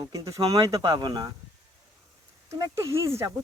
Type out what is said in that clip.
কিন্তু সময় তো পাবো না। তুমি একটা হিজড়া।